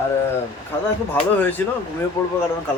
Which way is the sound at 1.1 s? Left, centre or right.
Centre.